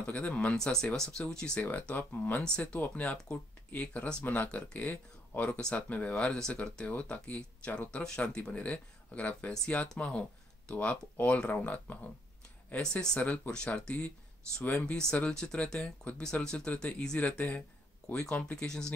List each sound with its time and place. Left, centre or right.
0.0 s speech: left
0.6 s speech: centre
1.7 s speech: left
6.9 s speech: left
12.7 s speech: centre
17.3 s speech: left
17.6 s a sound: centre
18.3 s speech: centre